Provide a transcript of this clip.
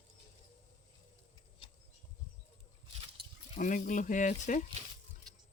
অনেকগুলো হয়ে আছে।